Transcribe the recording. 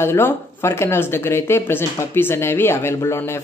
లో for canals దగ్గర అయితే ప్రెసెంట్ పప్పీస్ అనేవి అవైలబుల్ ఉన్నాయి.